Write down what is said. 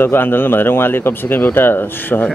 आन्दोलन भनेर उहाँले कमसेकम एउटा।